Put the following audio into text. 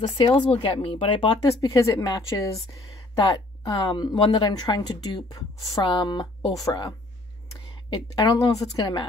The sales will get me, but I bought this because it matches that one that I'm trying to dupe from Ofra. I don't know if it's going to match.